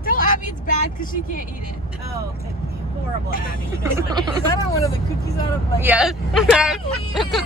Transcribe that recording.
Tell Abby it's bad because she can't eat it. Oh, it's horrible, Abby. You don't want it. Is that on one of the cookies out of like? Yes.